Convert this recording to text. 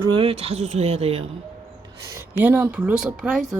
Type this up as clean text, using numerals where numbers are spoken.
물을 자주 줘야 돼요. 얘는 블루 서프라이즈.